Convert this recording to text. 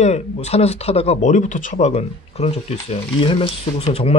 뭐 산에서 타다가 머리부터 쳐박은 그런 적도 있어요. 이 헬멧 쓰고서 정말.